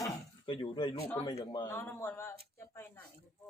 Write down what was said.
ก็อยู่ด้วยลูกก็ไม่อยากมา น้องน้ำมนต์ว่าจะไปไหนคุณพ่อ